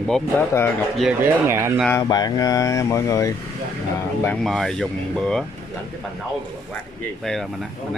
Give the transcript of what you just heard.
4 Tết Ngọc Dê ghé nhà anh bạn mọi người, bạn mời dùng bữa. Đây là mình.